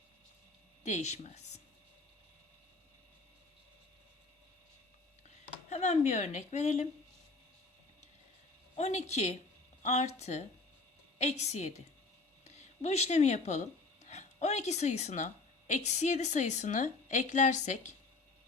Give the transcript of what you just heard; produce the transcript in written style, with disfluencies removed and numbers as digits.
Değişmez. Hemen bir örnek verelim. 12 artı eksi 7. Bu işlemi yapalım. 12 sayısına eksi 7 sayısını eklersek